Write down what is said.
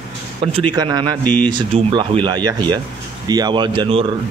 Penculikan anak di sejumlah wilayah ya. Di awal Januari.